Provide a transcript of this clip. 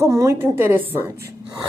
Ficou muito interessante.